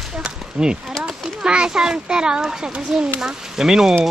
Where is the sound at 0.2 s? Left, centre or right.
Right.